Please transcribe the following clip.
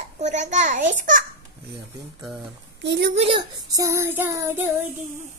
Kurang garis kok. Iya, pintar. Dulu dulu.